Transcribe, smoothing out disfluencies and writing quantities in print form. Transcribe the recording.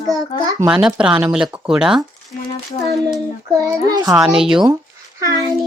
మన ప్రాణములకు కూడా హానియు.